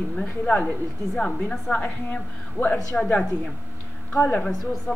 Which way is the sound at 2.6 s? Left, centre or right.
Left.